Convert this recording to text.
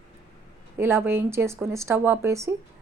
ఇలా వేయించేసుకొని స్టవ్ ఆపేసి.